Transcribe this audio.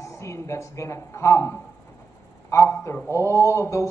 Sin that's gonna come after all of those.